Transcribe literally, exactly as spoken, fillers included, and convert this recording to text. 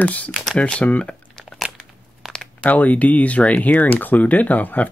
There's, there's some L E Ds right here included. I'll have